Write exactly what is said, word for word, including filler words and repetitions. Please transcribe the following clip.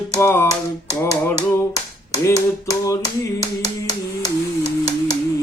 পার করো এ তরি।